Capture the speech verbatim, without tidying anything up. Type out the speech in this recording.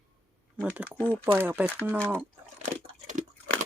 เมื่อสักครู่ปล่อยออกไปข้างนอก